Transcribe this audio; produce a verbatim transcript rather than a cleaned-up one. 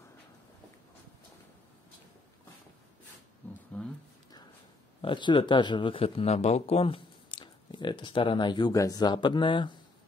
Угу. Отсюда также выход на балкон. Это сторона юго-западная.